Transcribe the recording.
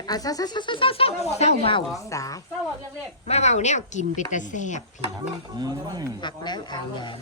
อ่ะเศร้าเศร้าเศร้าเศร้าเศร้าเศร้าเว้าสา มาเว้าแนวกินเป็นตาแซ่บผี อืม ผักนางอ่างหยา